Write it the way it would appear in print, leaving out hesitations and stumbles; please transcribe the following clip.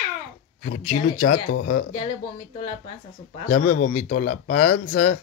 Cochino chato, ajá. Ya le vomitó la panza a su papá. Ya me vomitó la panza.